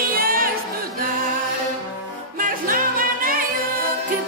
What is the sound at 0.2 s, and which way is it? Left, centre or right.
Music, right.